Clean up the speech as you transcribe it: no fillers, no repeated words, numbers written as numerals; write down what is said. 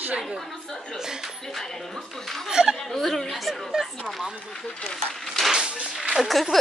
Sugar. A little A cookbook.